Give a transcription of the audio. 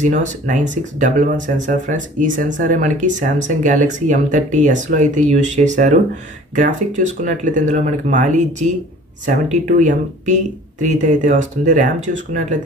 Exynos 9611 sensor friends. ఈ సెన్సారే మనకి Samsung Galaxy M30sలో అయితే యూజ్ చేశారు. గ్రాఫిక్ చూసుకున్నట్లయితే ఇందులో మనకి మాలి G72 MP3 అయితే వస్తుంది. ర్యామ్ చూసుకున్నట్లయితే